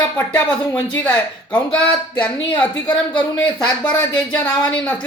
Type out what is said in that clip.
पट्ट्यापासून वंचित आहे. काऊन का त्यांनी अतिक्रम करू नये, सातबारा त्यांच्या नावाने नसल्या.